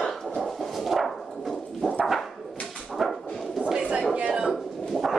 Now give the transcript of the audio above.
Space I get 'em.